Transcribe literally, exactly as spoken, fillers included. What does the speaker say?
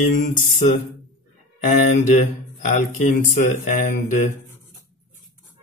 And alkenes and.